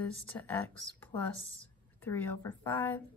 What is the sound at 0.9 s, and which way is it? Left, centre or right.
Speech, centre.